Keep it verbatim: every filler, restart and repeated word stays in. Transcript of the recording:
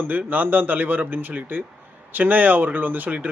வந்து நான் தான் தலைவர் அப்படின்னு சொல்லிட்டு சின்னையா அவர்கள் வந்து சொல்லிட்டு.